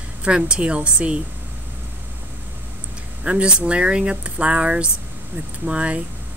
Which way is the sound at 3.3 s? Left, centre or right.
Right.